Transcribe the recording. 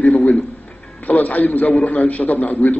بيموله. خلاص عيل مزور وإحنا شطبنا عضويته.